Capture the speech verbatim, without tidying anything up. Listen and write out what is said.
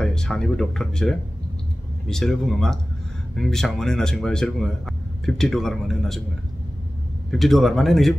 सानैबो डक्टर बिसोरो। बिसोरो बुङो मा, नों बेसेबां मोनो होनना सोंबा बिसोर बुङो फिफ्टि डलार मोनो होननासो बुङो। फिफ्टि डलार माने नोंसोर।